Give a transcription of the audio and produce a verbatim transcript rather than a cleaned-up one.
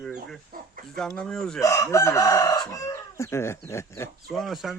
Dedi. Biz de anlamıyoruz ya. Ne diyor bu dedi içinde. Sonra sen.